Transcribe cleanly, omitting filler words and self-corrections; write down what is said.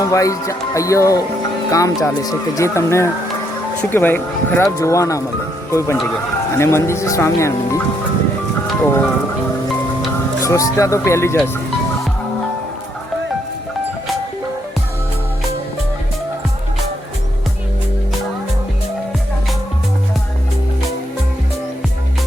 Wise અહીંયા કામ ચાલે છે કે જે તમને શું કહેવાય, ખરાબ જોવા ના મળે કોઈ પણ જગ્યાએ. અને મંદિર છે સ્વામિનારાયણ મંદિર, તો સ્વચ્છતા તો પહેલી જ હશે.